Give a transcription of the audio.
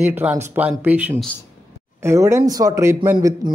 Transplant patients. Evidence for treatment with